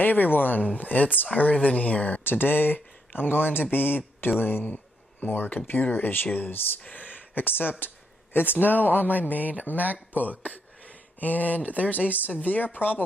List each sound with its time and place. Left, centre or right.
0.0 s speech: left
0.7 s speech: left
2.2 s speech: left
8.9 s mantra: right
9.2 s speech: left
9.6 s speech: right
10.1 s speech: left